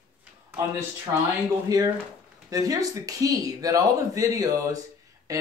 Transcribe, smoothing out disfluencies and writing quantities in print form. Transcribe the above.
On this triangle here, that here's the key that all the videos